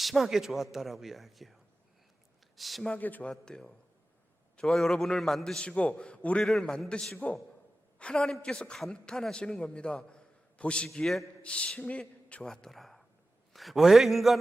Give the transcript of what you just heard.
심하게 좋았다라고 이야기해요. 심하게 좋았대요. 저와 여러분을 만드시고 우리를 만드시고 하나님께서 감탄하시는 겁니다. 보시기에 심히 좋았더라. 왜 인간을